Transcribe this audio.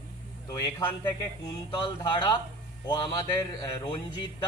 তো এখান থেকে কুন্তল ধারা ও আমাদের রঞ্জিত।